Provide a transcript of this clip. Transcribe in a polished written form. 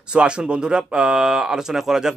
So আসুন বন্ধুরা, আলোচনা করা যাক।